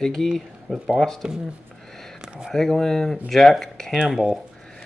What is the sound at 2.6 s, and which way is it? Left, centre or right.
Speech, centre.